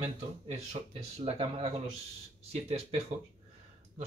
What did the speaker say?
Es la cámara con los 7 espejos. No.